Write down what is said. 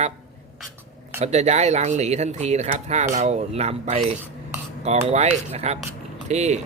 เขาจะย้ายรังหนีทันทีนะครับ ถ้าเรานำไป กองไว้นะครับ ที่